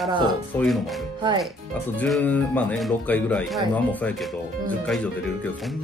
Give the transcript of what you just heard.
そういうのもある。はい。あと10、まあね、6回ぐらい、M1 もそうやけど、10回以上出れるけど、そん